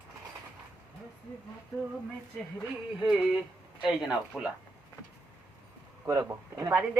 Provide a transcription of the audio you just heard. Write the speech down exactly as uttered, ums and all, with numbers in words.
এই যে নাও পোলা করে রাখবো। বাড়ি।